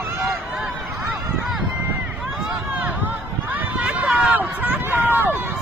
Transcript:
Tackle! Tackle!